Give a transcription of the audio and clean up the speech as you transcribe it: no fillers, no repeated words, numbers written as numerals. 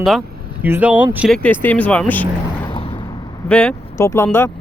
%10 çilek desteğimiz varmış. Ve toplamda